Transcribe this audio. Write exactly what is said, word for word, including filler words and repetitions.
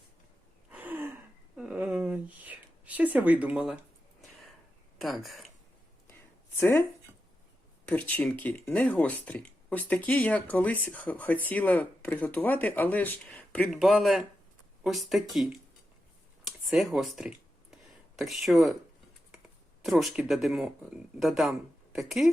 Ой, щось я видумала. Так, це перчинки не гострі. Ось такі я колись хотіла приготувати, але ж придбала ось такі. Це гострі. Так що трошки дадимо, додам таких.